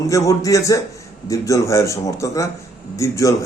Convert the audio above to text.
Vote দিয়েছে, ডিপজল ভাইয়ের সমর্থকরা ডিপজল।